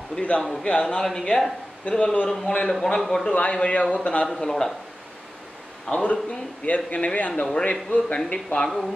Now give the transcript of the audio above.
புரியுதா உங்களுக்கு? அதனால நீங்கள் திருவள்ளுவர் மூளையில் புனல் போட்டு வாய் வழியாக ஊற்றினாருன்னு சொல்லக்கூடாது. அவருக்கும் ஏற்கனவே அந்த உழைப்பு கண்டிப்பாக.